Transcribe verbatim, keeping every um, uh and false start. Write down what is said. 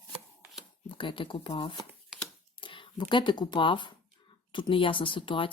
Букетик упав. Букетик упав. Тут неясна ситуація.